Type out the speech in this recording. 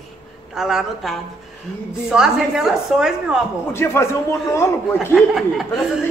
Tá lá anotado. Só as revelações, meu amor. Podia fazer um monólogo, equipe. Presta.